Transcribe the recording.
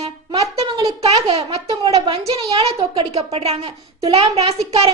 மத்தவங்களுக்காக மத்தவங்களோட வஞ்சனையால தோற்கடிக்கப்படுறாங்க. துலாம் ராசிக்காரங்க.